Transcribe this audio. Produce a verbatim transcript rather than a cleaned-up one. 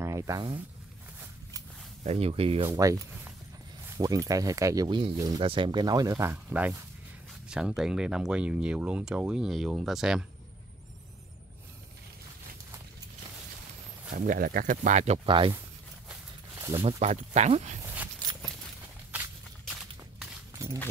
Hai tấn. Để nhiều khi quay quay cây hai cây cho quý nhà vườn ta xem cái nói nữa à. Đây, sẵn tiện đi Năm quay nhiều nhiều luôn cho quý nhà vườn ta xem. Hổng ra là cắt hết ba chục rồi, lụm hết ba chục tấn.